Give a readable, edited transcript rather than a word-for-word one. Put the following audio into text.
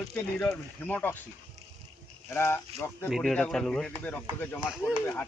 হচ্ছে হিমোটক্সিক, এরা রক্তের ভিডিওটা চালু কর। ভেঙে দেবে, রক্তকে জমাট করে দেবে, হার্ট।